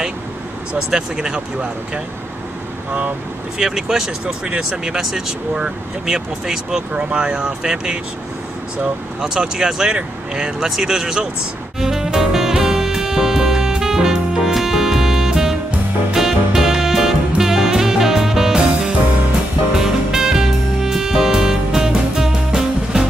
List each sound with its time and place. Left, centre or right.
0.8 s speech: centre
3.5 s speech: centre
6.9 s speech: centre
9.2 s speech: centre
11.8 s music: centre